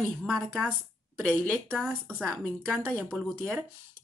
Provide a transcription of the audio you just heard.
Mis marcas predilectas, o sea, me encanta Jean Paul Gaultier.